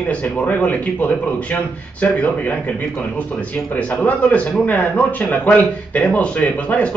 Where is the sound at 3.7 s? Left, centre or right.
Left.